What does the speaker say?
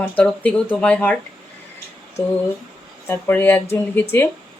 আমার তরফ থেকেও তোমায় হার্ট। তো তারপরে একজন লিখেছে,